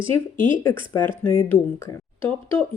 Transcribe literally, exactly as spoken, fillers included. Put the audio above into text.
І експертної думки. Тобто